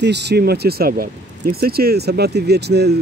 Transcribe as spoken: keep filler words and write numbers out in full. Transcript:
Adwentyści macie sabat. Nie chcecie sabaty wieczne.